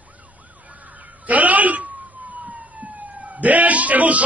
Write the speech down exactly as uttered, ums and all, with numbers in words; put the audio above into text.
কারণ দেশ এবং।